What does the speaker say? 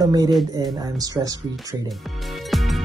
Automated and I'm stress-free trading.